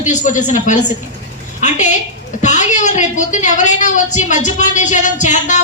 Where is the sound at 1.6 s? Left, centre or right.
Left.